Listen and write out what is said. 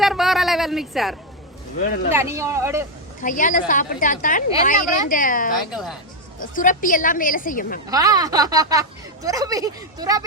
வேற level mixer. நீ எடு. கையால சாப்பிட்டா தான் வாயில சுரப்பி எல்லாம் வேலை செய்யும். துறப்பி துறப்பி.